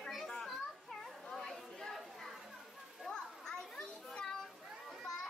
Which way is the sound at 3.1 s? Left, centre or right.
Centre.